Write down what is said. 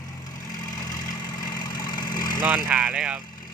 นอนถ่าเลยครับ